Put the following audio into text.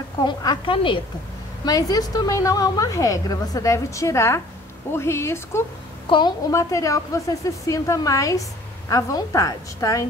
Com a caneta. Mas isso também não é uma regra, você deve tirar o risco com o material que você se sinta mais à vontade, tá?